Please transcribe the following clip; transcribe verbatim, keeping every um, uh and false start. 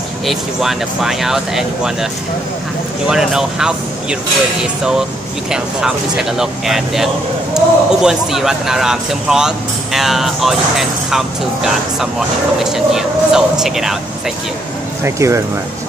If you want to find out and you want to you want to know how beautiful it is, so you can come to take a look at the Ubon Sri Ratanaram Temple, uh, or you can come to get some more information here. So check it out. Thank you. Thank you very much.